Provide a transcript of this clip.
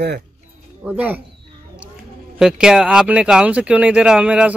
उदय। फिर क्या आपने कहा उनसे क्यों नहीं दे रहा हमें राशन?